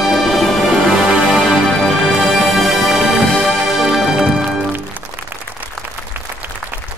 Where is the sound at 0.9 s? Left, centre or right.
Centre.